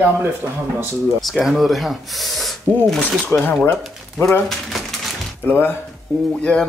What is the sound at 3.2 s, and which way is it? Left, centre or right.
Speech, left.